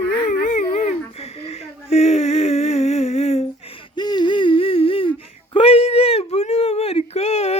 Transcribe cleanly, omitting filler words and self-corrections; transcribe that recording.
কই রে বুনু আমার কই?